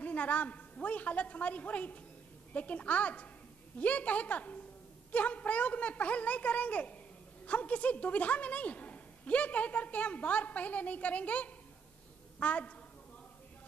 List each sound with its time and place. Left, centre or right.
0.0 s a woman's voice: left